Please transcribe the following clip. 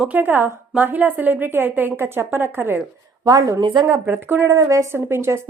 ముఖ్యంగా మహిళా సెలబ్రిటీ అయితే ఇంకా చెప్పనక్కర్లేదు. వాళ్ళు నిజంగా బ్రతికుండడమే వేస్ట్ అనిపించేస్తుంది.